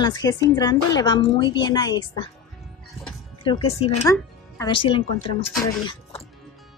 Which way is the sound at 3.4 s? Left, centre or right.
Centre.